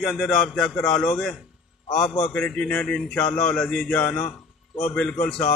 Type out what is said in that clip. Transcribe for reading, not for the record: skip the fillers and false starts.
के अंदर आप चेक करा लोगे, आपका क्रिएटिनिन इंशाअल्लाह जो है ना वो बिल्कुल साफ।